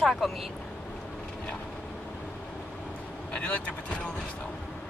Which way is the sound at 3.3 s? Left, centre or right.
Centre.